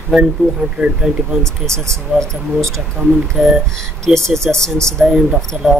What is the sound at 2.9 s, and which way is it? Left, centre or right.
Speech, centre.